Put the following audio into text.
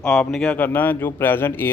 आपने क्या करना है, जो प्रेजेंट।